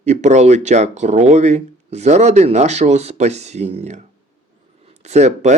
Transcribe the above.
І пролиття крові заради нашого спасіння. Це